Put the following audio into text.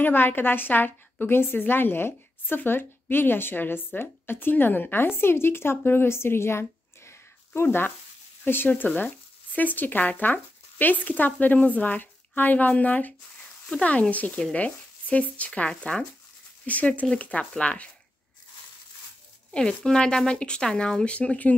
Merhaba arkadaşlar. Bugün sizlerle 0-1 yaş arası Atilla'nın en sevdiği kitapları göstereceğim. Burada hışırtılı, ses çıkartan bez kitaplarımız var. Hayvanlar. Bu da aynı şekilde ses çıkartan hışırtılı kitaplar. Evet, bunlardan ben 3 tane almıştım.